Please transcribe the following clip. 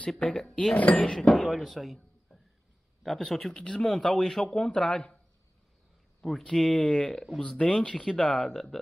Você pega esse eixo aqui, olha isso aí. Tá, pessoal? Eu tive que desmontar o eixo ao contrário, porque os dentes aqui da